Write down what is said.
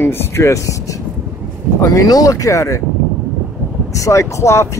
Just, I mean, look at it. Cyclopean.